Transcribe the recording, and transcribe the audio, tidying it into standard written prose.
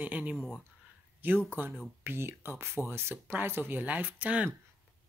Anymore. You're gonna be up for a surprise of your lifetime.